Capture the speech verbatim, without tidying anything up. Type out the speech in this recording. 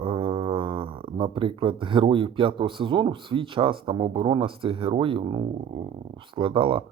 Наприклад, героїв п'ятого сезону в свій час там оборона з цих героїв, ну, складала.